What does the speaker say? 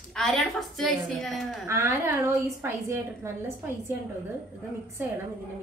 ആരാണ് ഫസ്റ്റ് കഴിച്ചത്? ആരാണോ ഈ സ്പൈസി ആയിട്ട്, നല്ല സ്പൈസി ആണ് ഇത്. ഇത് മിക്സ് ചെയ്യണം ഇതിന്.